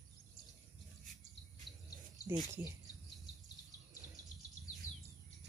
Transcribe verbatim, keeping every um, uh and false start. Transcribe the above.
देखिए।